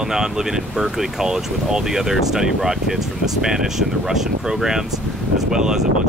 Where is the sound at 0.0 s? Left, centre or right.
Centre.